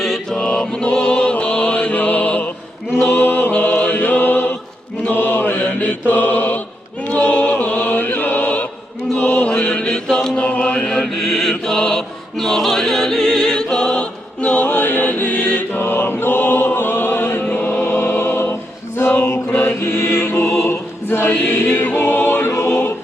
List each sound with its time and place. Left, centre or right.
0.0 s mantra: centre
0.3 s music: centre
3.1 s mantra: left
5.5 s mantra: left
7.1 s chant: left
10.8 s choir: centre; by 17.9 s left
17.9 s music: left
18.9 s chant: left